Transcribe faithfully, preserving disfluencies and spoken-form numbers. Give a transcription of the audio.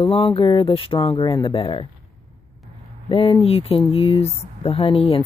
The longer, the stronger, and the better. Then you can use the honey and